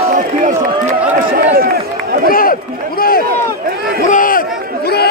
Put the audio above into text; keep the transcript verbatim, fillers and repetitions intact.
Murat! Murat! Murat! Murat!